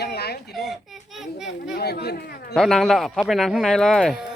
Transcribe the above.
เขานั่งแล้วเข้าไปนั่งข้างในเลย